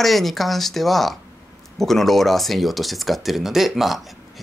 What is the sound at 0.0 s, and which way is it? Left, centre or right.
Speech, centre.